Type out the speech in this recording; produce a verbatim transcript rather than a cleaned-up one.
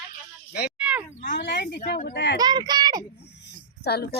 चालू.